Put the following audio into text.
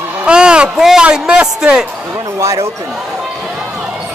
Oh boy, missed it! They're running wide open.